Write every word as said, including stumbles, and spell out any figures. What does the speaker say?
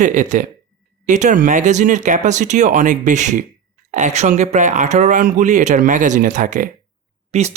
এতে। এটার ম্যাগাজিনের ক্যাপাসিটিও অনেক বেশি, একসঙ্গে প্রায় আঠারো রাউন্ড গুলি এটার ম্যাগাজিনে থাকে। পিস্তল।